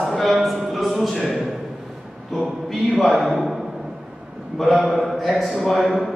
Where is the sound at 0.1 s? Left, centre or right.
Centre.